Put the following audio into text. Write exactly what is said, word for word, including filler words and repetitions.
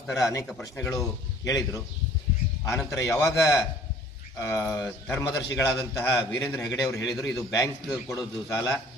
ಥರ ಅನೇಕ ಪ್ರಶ್ನೆಗಳು ಕೇಳಿದರು. ಆನಂತರ ಯಾವಾಗ ಆ, ಧರ್ಮದರ್ಶಿಗಳಾದಂತಹ ವೀರೇಂದ್ರ ಹೆಗ್ಗಡೆ ಅವರು ಹೇಳಿದರು, ಇದು ಬ್ಯಾಂಕ್ ಕೊಡೋದು ಸಾಲ.